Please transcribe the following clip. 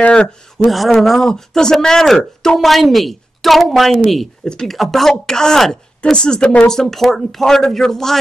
Well, I don't know. Doesn't matter. Don't mind me. Don't mind me. It's about God. This is the most important part of your life.